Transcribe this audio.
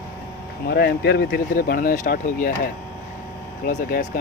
हमारा एम्पियर भी धीरे धीरे बढ़ना स्टार्ट हो गया है। थोड़ा सा गैस का।